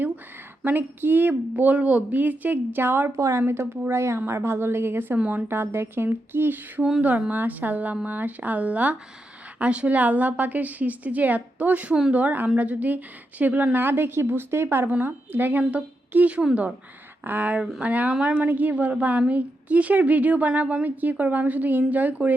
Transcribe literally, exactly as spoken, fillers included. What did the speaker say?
মানে কি বলবো, বিচে যাওয়ার পর আমি তো পুরাই আমার ভালো লেগে গেছে মনটা। দেখেন কি সুন্দর, মাশাল্লাহ মাশাল্লাহ। আসলে আল্লাহ পাকের সৃষ্টি যে এত সুন্দর, আমরা যদি সেগুলো না দেখি বুঝতেই পারবো না। দেখেন তো কি সুন্দর। আর মানে আমার মানে কি বলবো, আমি কিসের ভিডিও বানাবো, আমি কি করবো, আমি শুধু এনজয় করে।